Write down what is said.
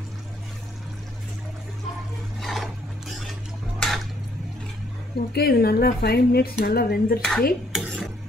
Okay, இது நல்லா 5 minutes நல்லா வெந்துருச்சு.